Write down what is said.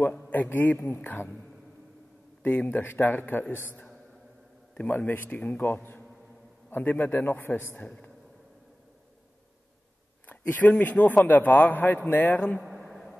Ergeben kann, dem, der stärker ist, dem allmächtigen Gott, an dem er dennoch festhält. Ich will mich nur von der Wahrheit nähren.